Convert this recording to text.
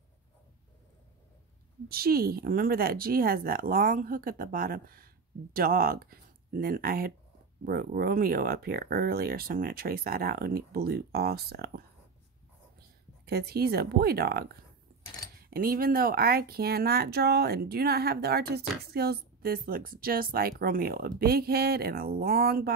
G. Remember that G has that long hook at the bottom. Dog. And then I had wrote Romeo up here earlier, so I'm going to trace that out in blue also, because he's a boy dog. And even though I cannot draw and do not have the artistic skills, this looks just like Romeo. A big head and a long body.